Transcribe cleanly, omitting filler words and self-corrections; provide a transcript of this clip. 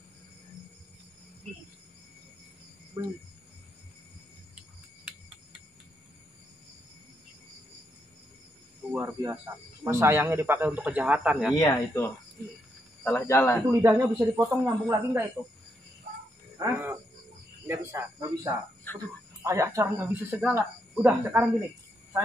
Luar biasa. Cuma sayangnya dipakai untuk kejahatan ya. Iya, itu. Salah jalan. Itu lidahnya bisa dipotong nyambung lagi nggak itu? Hah? Nggak bisa. Nggak bisa. Aduh, ayah acara nggak bisa segala. Udah, sekarang gini.